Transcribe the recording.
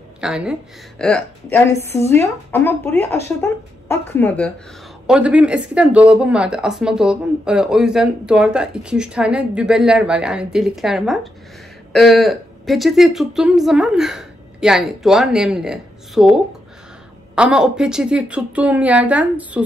Yani sızıyor ama buraya aşağıdan akmadı. Orada benim eskiden dolabım vardı. Asma dolabım. O yüzden duvarda 2-3 tane dübeller var. Yani delikler var. Peçeteyi tuttuğum zaman yani duvar nemli, soğuk. Ama o peçeteyi tuttuğum yerden su.